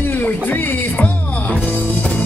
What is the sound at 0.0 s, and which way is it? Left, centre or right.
Music, left.